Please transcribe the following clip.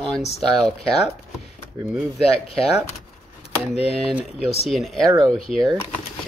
Style cap. Remove that cap, and then you'll see an arrow here.